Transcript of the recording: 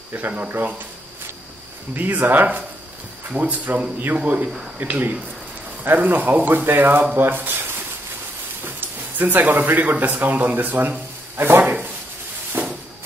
If I'm not wrong. These are boots from Yugo, Italy. I don't know how good they are, but since I got a pretty good discount on this one, I bought it.